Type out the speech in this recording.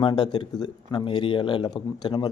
டிமாண்டாக இருக்குது நம்ம ஏரியாவில் எல்லா பக்கமும் தென்னை மரத்து.